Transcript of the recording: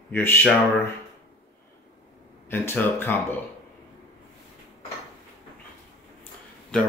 Your shower and tub combo.